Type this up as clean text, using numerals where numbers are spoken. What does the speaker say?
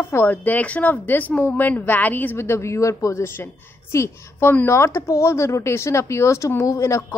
Earth. Direction of this movement varies with the viewer position. See, from North Pole, the rotation appears to move in a